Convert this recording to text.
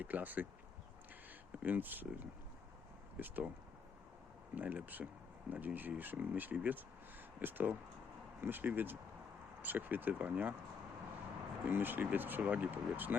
Klasy, więc jest to najlepszy na dzień dzisiejszy myśliwiec. Jest to myśliwiec przechwytywania, myśliwiec przewagi powietrznej.